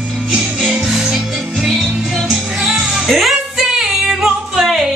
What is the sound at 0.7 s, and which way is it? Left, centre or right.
Music, centre.